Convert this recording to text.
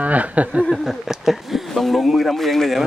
ต้องลงมือทำเองเลยใช่ไหม